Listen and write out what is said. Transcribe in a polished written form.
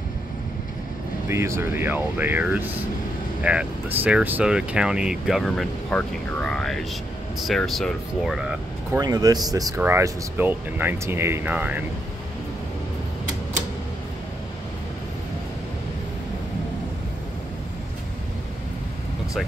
These are the elevators at the Sarasota County Government Parking Garage in Sarasota, Florida. According to this, this garage was built in 1989. Looks like